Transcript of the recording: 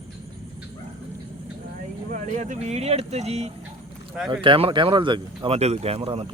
അത് വീഡിയോ എടുത്ത G. Camera വലുതാക്ക്. ആ മറ്റേത് ക്യാമറ. എന്നിട്ട്.